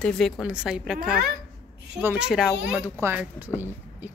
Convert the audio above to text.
TV quando sair pra cá. Vamos tirar alguma do quarto e